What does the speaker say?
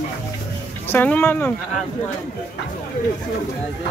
Sannu, malam.